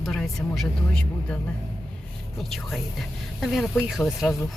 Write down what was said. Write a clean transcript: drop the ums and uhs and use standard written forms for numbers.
Збирається, може, дощ буде, але нічого, хай йде. Навірно, поїхали сразу.